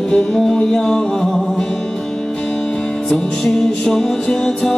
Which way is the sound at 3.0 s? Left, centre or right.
Centre.